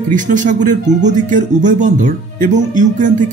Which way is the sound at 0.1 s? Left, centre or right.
Right.